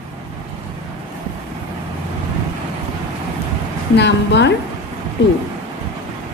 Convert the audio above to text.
Number 2.